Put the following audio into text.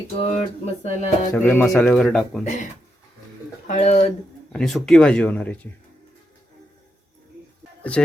तिखट, मसाला, सगळे मसाले वगैरे टाकून. हळद. आणि सुकी भाजी होणार याची. अच्छा.